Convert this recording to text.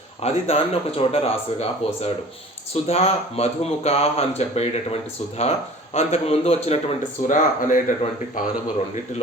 అది దాన్ని ఒక చోట రాసుగా పోశాడు. సుధా మధుముఖాహ అని చెప్పేటటువంటి సుధా, అంతకు ముందు వచ్చినటువంటి సుర అనేటటువంటి పానము రెండింటిలో.